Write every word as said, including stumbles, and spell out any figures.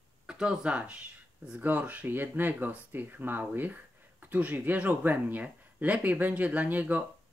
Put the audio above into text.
Kto zaś zgorszy jednego z tych małych, którzy wierzą we mnie, lepiej będzie dla niego,